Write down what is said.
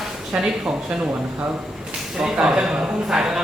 ชนิดของฉนวนครับ ชนิดของฉนวนหุ้มสายจำนำ